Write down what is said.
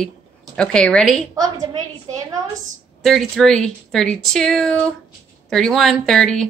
Okay, ready? What was the mini Thanos? 33, 32, 31, 30.